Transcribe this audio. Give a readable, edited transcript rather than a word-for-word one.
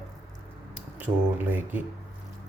ചോറിലേക്ക്.